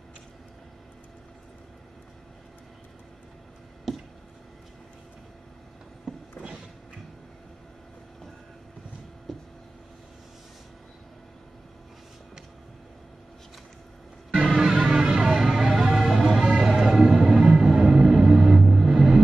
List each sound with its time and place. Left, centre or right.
3.9 s a sound: centre
14.5 s music: centre
15.3 s vehicle: centre
16.2 s music: centre